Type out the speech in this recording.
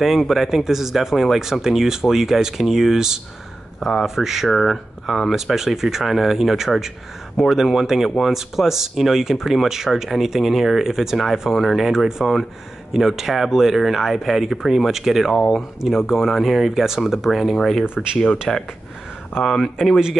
Thing, but I think this is definitely like something useful you guys can use for sure, especially if you're trying to, you know, charge more than one thing at once. Plus, you know, you can pretty much charge anything in here if it's an iPhone or an Android phone, you know, tablet or an iPad. You could pretty much get it all, you know, going on here. You've got some of the branding right here for Cheotek. Anyways, you